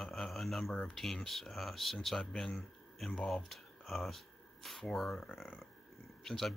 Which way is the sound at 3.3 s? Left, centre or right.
Centre.